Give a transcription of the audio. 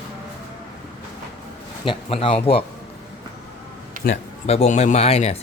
เนี่ยมันเอาพวก เนี่ยใบบงใบไม้เนี่ย